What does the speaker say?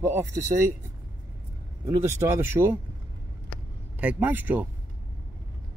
But off to see another star of the show, Peg Maestro.